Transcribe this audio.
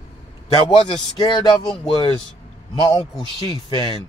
That wasn't scared of him was my Uncle Sheaf and